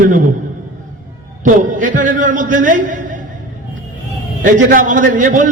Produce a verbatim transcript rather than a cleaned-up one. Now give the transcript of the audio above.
নেবো। তো এটা রেলওয়ের মধ্যে নেই। এই যেটা আমাদের ইয়ে বল।